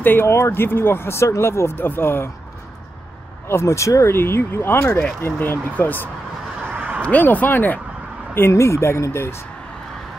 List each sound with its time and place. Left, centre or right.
0.0 s speech: left
0.3 s speech: left
3.4 s speech: left
4.1 s speech: left
6.7 s a sound: right
7.0 s speech: left
8.4 s speech: left